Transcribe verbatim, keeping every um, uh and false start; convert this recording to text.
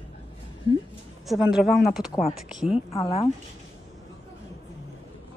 Hmm? Zawędrowałam na podkładki, ale.